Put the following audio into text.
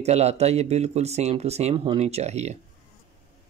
निकल आता है, ये बिल्कुल same to same होनी चाहिए।